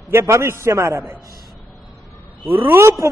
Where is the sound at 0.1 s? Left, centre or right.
Right.